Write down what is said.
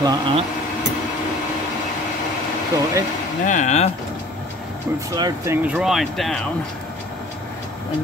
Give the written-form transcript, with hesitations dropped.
Like that. Sorted. Now we've slowed things right down and